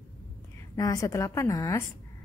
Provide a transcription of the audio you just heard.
Nah, setelah panas,